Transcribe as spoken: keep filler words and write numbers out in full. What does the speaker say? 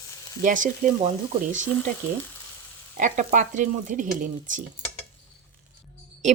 গ্যাসের ফ্লেম বন্ধ করে শিমটাকে একটা পাত্রের মধ্যে ঢেলে নিচ্ছি।